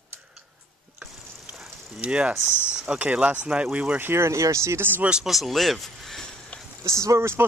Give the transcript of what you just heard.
Yes. Okay, last night we were here in ERC. This is where we're supposed to live. This is where we're supposed